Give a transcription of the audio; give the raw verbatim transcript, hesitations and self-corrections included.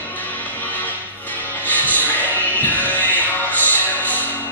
Surrender yourself.